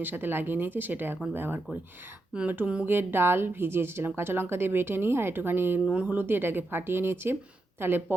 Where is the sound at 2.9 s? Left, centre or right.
Right.